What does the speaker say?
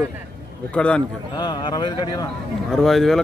ఒక్కదానికి 65 65,000.